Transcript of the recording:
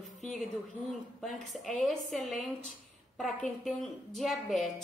Fígado, rim, pâncreas, é excelente para quem tem diabetes.